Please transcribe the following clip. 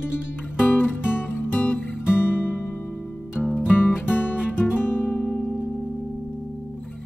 (no speech)